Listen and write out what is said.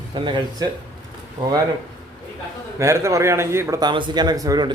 തന്നെ കഴിച്ച് പോകാനും നേരത്തെ പറയുകയാണെങ്കിൽ ഇവിടെ താമസിക്കാനൊക്കെ സൗകര്യമുണ്ട്.